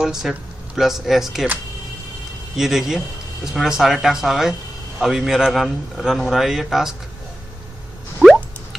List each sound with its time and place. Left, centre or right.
0.0 s speech: centre
2.5 s a man's voice: centre